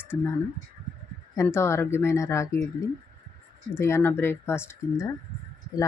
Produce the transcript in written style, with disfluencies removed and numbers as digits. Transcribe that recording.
చేస్తున్నాను. ఎంతో ఆరోగ్యమైన రాగి ఇడ్లీ ఉదయాన్న బ్రేక్ఫాస్ట్ కింద ఇలా.